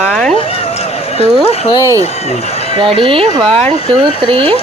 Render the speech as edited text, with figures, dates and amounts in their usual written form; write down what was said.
1 2 ready 1 2 3.